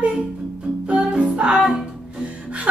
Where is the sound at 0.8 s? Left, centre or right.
Right.